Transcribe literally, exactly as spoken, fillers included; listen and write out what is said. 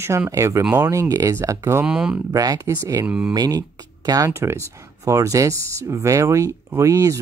Every morning is a common practice in many countries for this very reason.